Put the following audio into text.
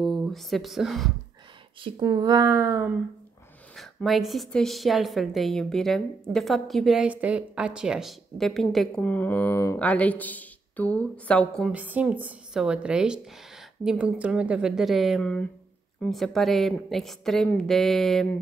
sexul. Și cumva mai există și altfel de iubire. De fapt, iubirea este aceeași. Depinde cum alegi tu sau cum simți să o trăiești. Din punctul meu de vedere, mi se pare extrem de